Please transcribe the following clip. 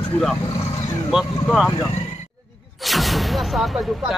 पूरा होगा, बस इतना हम जानते हैं। साहब का जो।